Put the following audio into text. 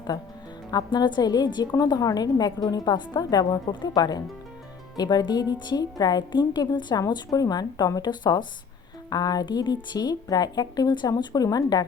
আপনারা চাইলে যে কোনো ধরনের ম্যাকারনি পাস্তা ব্যবহার করতে পারেন। এবার দিয়ে দিচ্ছি প্রায় 3 টেবিল চামচ পরিমাণ টমেটো সস, আর দিয়ে দিচ্ছি প্রায় 1 টেবিল চামচ পরিমাণ ডার্ক।